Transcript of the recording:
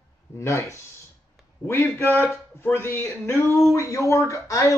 Nice. We've got for the New York Islanders.